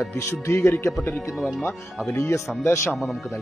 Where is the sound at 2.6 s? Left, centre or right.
Left.